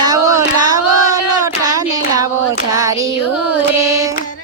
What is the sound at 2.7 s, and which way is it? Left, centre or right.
Carnatic music, centre.